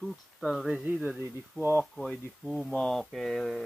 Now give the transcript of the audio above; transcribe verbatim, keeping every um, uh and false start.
Tutto il residuo di, di fuoco e di fumo che.